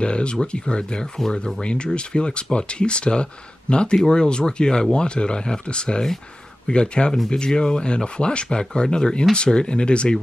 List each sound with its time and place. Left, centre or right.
0.0 s speech: left